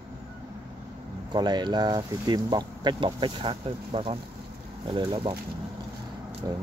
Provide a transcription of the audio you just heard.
Có lẽ là phải tìm bọc cách khác thôi bà con. Có lẽ là bọc ở.